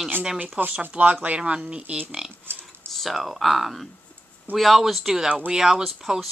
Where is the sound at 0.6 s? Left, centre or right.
Right.